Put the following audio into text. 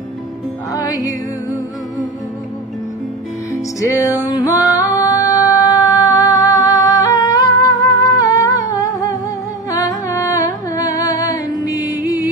Are you still mine?